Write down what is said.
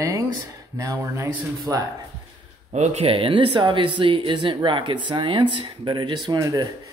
Things. Now we're nice and flat. Okay, and this obviously isn't rocket science, but I just wanted to